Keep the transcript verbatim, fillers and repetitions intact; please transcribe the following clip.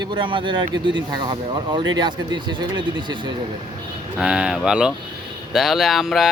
গাজীপুরে আমাদের আর কি দুই দিন থাকা হবে। অলরেডি আজকের দিন শেষ হয়ে গেলে দুই দিন শেষ হয়ে যাবে। হ্যাঁ, ভালো। তাহলে আমরা।